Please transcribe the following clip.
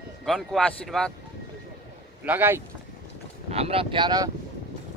गणको आशीर्वाद लगायत हाम्रा प्यारा।